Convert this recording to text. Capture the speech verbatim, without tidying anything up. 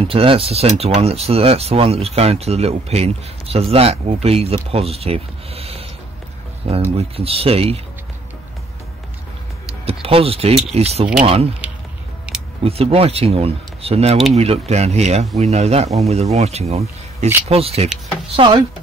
That's the centre one, that's the, that's the one that was going to the little pin, so that will be the positive. And we can see the positive is the one with the writing on. So now when we look down here, we know that one with the writing on is positive. So